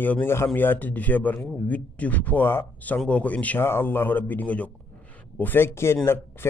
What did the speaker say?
Yow mi nga xam yaa tëdd feebar, huit fois sangoo ko, insha Allahu rabbi di nga jóg. Bu fekkee ni nag.